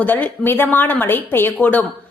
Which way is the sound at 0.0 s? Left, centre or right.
Left.